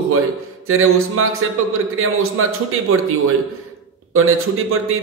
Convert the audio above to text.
હોય, જ્યારે ઉષ્માક્ષેપક પ્રક્રિયામાં ઉષ્મા છૂટી પડતી હોય અને છૂટી પડતી.